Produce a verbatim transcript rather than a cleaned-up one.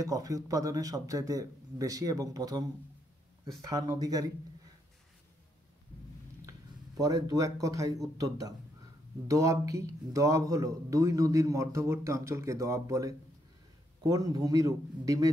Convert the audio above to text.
Coffee উৎপাদনে সবচাইতে বেশি এবং প্রথম স্থান অধিকারী। পরে দু এক কথায় উত্তর দাও। দোয়াব কি? দোয়াব হলো দুই নদীর মধ্যবর্তী অঞ্চলকে দোয়াব বলে। কোন ভূমিরূপ ডিমের